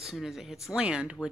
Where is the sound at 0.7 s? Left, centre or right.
Right.